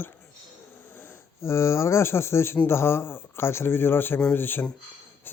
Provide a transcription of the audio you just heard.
Arkadaşlar, sizler için daha kaliteli videolar çekmemiz için.